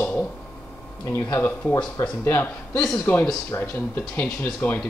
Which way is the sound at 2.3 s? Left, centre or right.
Left.